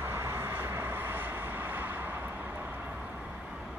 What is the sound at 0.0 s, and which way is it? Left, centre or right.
Vehicle, right.